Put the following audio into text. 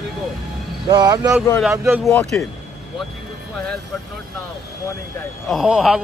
No, I'm not going. I'm just walking. Walking good for health, but not now. Morning time. Oh, I'm